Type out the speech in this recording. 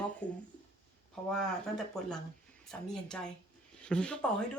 ว่าคุ้ม เพราะว่าตั้งแต่ปวดหลังสามีเห็นใจมีกระเป๋าให้ด้วย